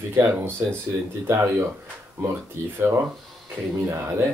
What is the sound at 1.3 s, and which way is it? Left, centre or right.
Speech, right.